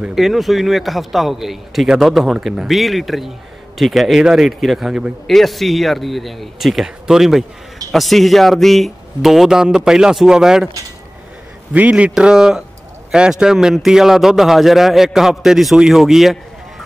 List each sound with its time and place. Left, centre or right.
0.1 s a man's voice: centre
5.2 s a man's voice: centre
11.7 s a man's voice: centre
12.1 s a man's voice: centre